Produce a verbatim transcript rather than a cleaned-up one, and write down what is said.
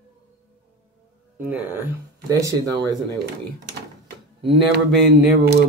Nah, that shit don't resonate with me. Never been, never will.